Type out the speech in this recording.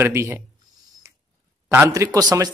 कर दी है। तांत्रिक को समझ।